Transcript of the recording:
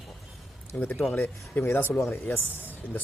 இவங்க திட்டுவாங்களே, இவங்க ஏதாவது சொல்லுவாங்களே. எஸ், இந்த.